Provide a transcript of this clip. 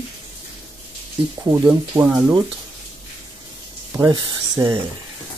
Il court d'un coin à l'autre. Bref, c'est.